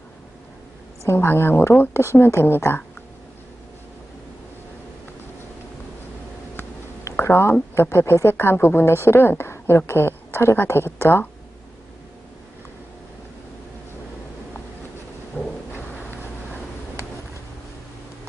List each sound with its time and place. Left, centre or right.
1.0 s a woman's voice: left
7.3 s a woman's voice: left